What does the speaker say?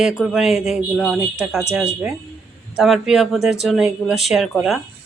কুরবানির ঈদে এগুলো অনেকটা কাজে আসবে। তো আমার প্রিয় আপুদের জন্য এগুলো শেয়ার করা।